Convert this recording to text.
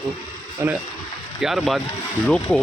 અને ત્યારબાદ લોકો.